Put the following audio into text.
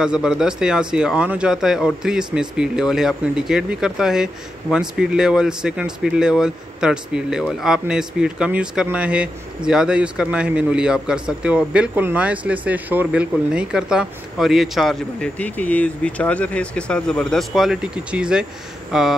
ज़बरदस्त है, यहाँ से ऑन हो जाता है और 3 इसमें स्पीड लेवल है, आपको इंडिकेट भी करता है 1 speed level, second speed level, third speed level। आपने स्पीड कम यूज़ करना है, ज़्यादा यूज़ करना है, मैनुअली आप कर सकते हो। बिल्कुल नॉइसलेस है, शोर बिल्कुल नहीं करता और ये चार्जेबल है, ठीक है। ये USB charger है इसके साथ, ज़बरदस्त क्वालिटी की चीज़ है।